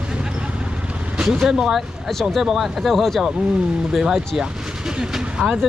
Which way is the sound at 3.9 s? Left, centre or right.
Centre.